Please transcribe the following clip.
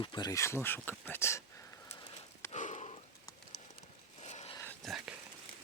Перейшло, що капець. Так.